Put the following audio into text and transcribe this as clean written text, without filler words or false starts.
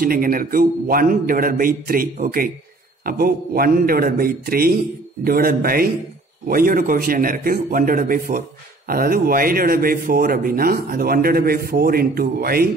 இங்கே என்ன இருக்கு? 1 divided by 3. Okay, அப்போ 1 divided by 3 divided by ஒய்யோட கோஎஃபிஷியன்ட் என்ன இருக்கு? 1 divided by 4. அதாவது Y divided by 4 அப்படின்னா அது 1 divided by 4 into y.